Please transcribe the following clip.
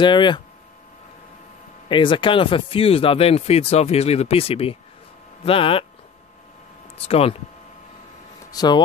Area is a kind of a fuse that then feeds obviously the PCB. That it's gone. So